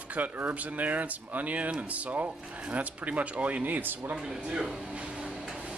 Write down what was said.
Cut herbs in there and some onion and salt, and that's pretty much all you need. So what I'm going to do